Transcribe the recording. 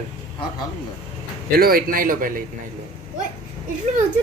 हाँ, खा लूंगा। ये लो, इतना ही लो, पहले इतना ही लो।